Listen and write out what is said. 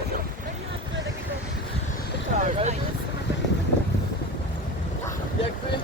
Tak, ale to jest jakby.